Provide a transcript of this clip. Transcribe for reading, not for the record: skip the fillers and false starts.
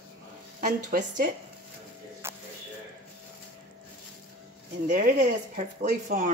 Untwist it. And there it is, perfectly formed.